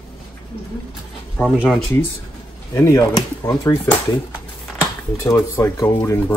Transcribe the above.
Parmesan cheese in the oven on 350 until it's like golden brown.